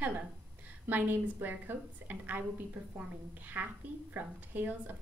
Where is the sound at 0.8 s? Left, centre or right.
Right.